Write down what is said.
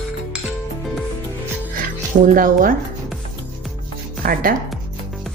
गूंदा हुआ आटा।